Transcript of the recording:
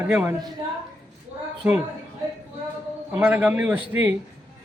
આગેવાન છું. અમારા ગામની વસ્તી.